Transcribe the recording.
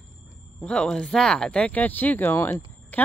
What was that? That got you going.